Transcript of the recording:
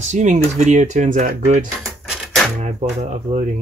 Assuming this video turns out good and I bother uploading.